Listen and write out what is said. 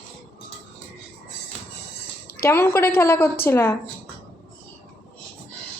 কেমন করে খেলা করছিলা?